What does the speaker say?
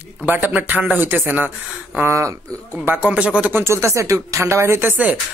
But আপনার ঠান্ডা হইতেছে না, বা কম্প্রেসার কতক্ষণ চলতেছে একটু ঠান্ডা বাইর হইতেছে।